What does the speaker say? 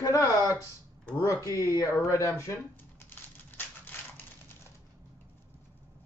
Canucks rookie redemption.